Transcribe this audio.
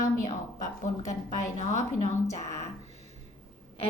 มีออกปะปนกันไปเนาะพี่น้องจ๋า